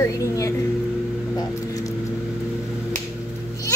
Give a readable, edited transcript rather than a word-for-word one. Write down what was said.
Eating it. Okay.